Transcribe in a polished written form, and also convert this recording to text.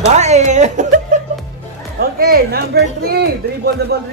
Babae. Okay, number 3. Dribble the ball.